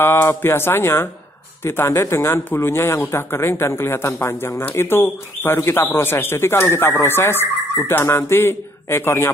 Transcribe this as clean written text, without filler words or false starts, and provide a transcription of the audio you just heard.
Biasanya ditandai dengan bulunya yang udah kering dan kelihatan panjang. Nah, itu baru kita proses. Jadi kalau kita proses, udah nanti ekornya.